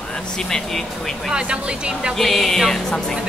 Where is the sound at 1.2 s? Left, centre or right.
Centre.